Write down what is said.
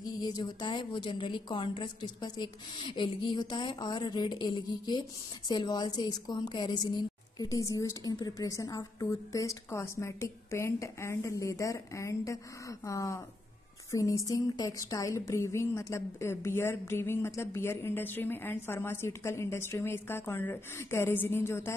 ये जो होता है वो जनरली कॉन्ड्रस क्रिस्पस एक एल्गी होता है और रेड एल्गी के सेल वॉल से इसको हम carrageenan. It is used in preparation of toothpaste, cosmetic, paint and leather and finishing, textile, brewing मतलब बियर, ब्रीविंग मतलब बियर इंडस्ट्री में and pharmaceutical industry में इसका कैरेजिनिन जो होता है।